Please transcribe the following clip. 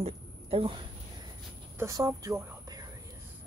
The soft yo-yo berries.